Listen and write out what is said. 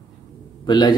Pelajaran.